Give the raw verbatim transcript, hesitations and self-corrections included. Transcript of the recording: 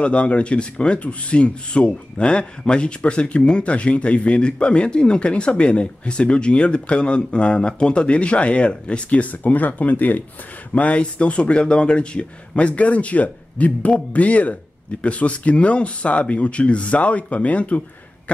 A dar uma garantia desse equipamento? Sim, sou, né? Mas a gente percebe que muita gente aí vende equipamento e não quer nem saber, né? Recebeu o dinheiro, depois caiu na, na, na conta dele, já era, já esqueça, como eu já comentei aí. Mas então sou obrigado a dar uma garantia. Mas garantia de bobeira de pessoas que não sabem utilizar o equipamento,